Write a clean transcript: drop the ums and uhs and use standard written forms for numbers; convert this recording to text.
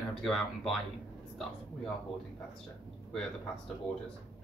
Have to go out and buy stuff. We are hoarding pasta. We are the pasta hoarders.